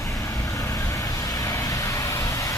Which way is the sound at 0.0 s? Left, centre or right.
Left.